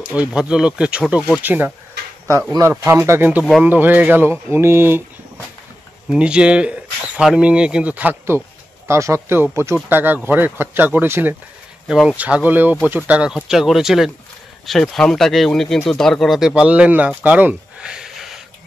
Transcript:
ওই ভদ্রলোককে ছোট করছি না, তা ওনার ফার্মটা কিন্তু বন্ধ হয়ে গেল। উনি নিজে ফার্মিংয়ে কিন্তু থাকতো, তা সত্ত্বেও প্রচুর টাকা ঘরে খরচা করেছিলেন এবং ছাগলেও প্রচুর টাকা খরচা করেছিলেন। সেই ফার্মটাকে উনি কিন্তু দাঁড় করাতে পারলেন না, কারণ।